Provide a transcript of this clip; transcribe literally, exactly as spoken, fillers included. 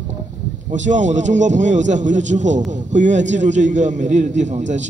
我希望我的中国朋友在回去之后会永远记住这一个美丽的地方，在。